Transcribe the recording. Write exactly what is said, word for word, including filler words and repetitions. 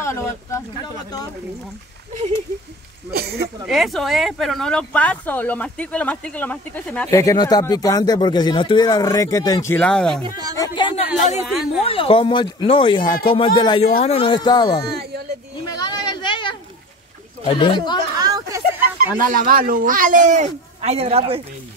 Eso es, pero no lo paso. Lo mastico y lo mastico y lo mastico y se me hace. Es que no está picante porque si no estuviera requete enchilada. Es que no, lo disimulo. Como el, no, hija, como el de la Joana no estaba. Ah, yo le di. Y me gana el de ella. Ahí ve. Anda a lavarlo vos. Ale. Ay, de verdad, pues.